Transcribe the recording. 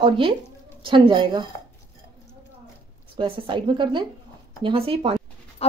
और ये छन जाएगा। इसको ऐसे साइड में कर दें, यहाँ से ही पानी। अब।